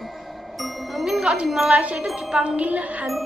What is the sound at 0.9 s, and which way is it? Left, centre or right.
Music, centre.